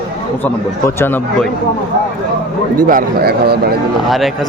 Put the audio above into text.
95। 95। দিবার 1000 বাড়াই দিল। আর 1000।